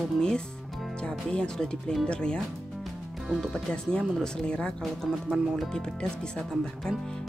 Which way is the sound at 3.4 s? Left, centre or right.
Centre.